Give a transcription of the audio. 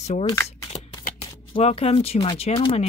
Swords. Welcome to my channel. My name